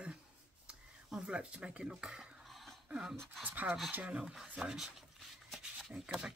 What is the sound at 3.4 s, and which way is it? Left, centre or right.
Speech, right.